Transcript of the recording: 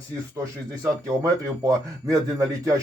Ці 160 кілометрів по медленно летящим.